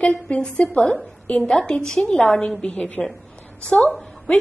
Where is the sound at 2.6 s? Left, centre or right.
Left.